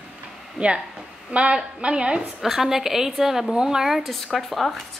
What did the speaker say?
Ja, maar maakt niet uit. We gaan lekker eten. We hebben honger. Het is 7:45.